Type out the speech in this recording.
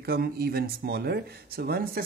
Become even smaller. So once the